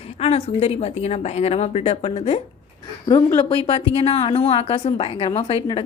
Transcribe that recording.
ஆனால் சுந்தரி பார்த்தீங்கன்னா பயங்கரமாக பில்டப் பண்ணுது. ரூமுக்குள்ளே போய் பார்த்தீங்கன்னா அணுவும் ஆகாசும் பயங்கரமாக ஃபைட் நடக்குது.